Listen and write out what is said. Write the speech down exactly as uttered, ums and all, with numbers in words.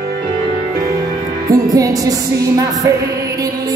And can't you see my faded